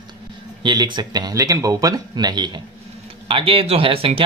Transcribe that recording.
ये लिख सकते हैं, लेकिन बहुपद नहीं है। आगे जो है संख्या।